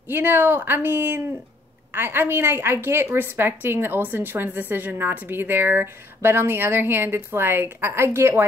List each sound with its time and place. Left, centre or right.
0.1 s a woman's voice: right